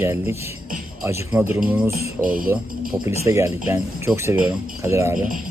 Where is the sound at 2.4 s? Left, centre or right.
Right.